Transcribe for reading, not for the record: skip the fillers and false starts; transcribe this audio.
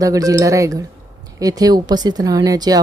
जिल्हा रायगड येथे उपस्थित राहण्याचे.